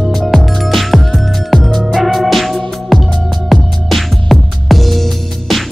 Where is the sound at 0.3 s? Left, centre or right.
Centre.